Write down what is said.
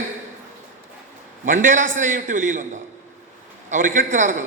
Mandela சிறையை விட்டு வெளியில் வந்தார். அவரை கேட்கிறார்கள்.